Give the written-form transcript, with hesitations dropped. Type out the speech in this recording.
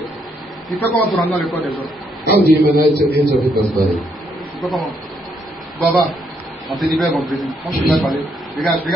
Tu fais comment pour rentrer dans le corps des autres? How do you manage to enter people's body? Tu fais comment? Baba, on te libère vendredi. Quand tu vas parler, regarde, regarde.